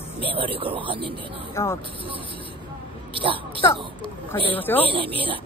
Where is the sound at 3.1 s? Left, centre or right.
Right.